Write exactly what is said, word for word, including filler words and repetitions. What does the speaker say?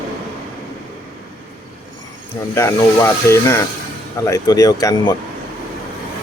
Honda Nova Tena อะไรตัวเดียวกันหมด